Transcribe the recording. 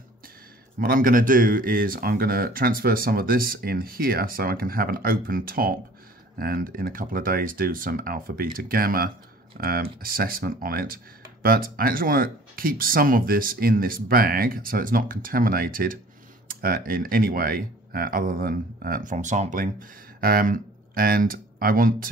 What I'm going to do is I'm going to transfer some of this in here so I can have an open top and in a couple of days do some alpha, beta, gamma assessment on it. But I actually want to keep some of this in this bag so it's not contaminated in any way other than from sampling. And I want